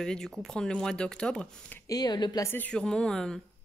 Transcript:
Je vais du coup prendre le mois d'octobre et le placer sur mon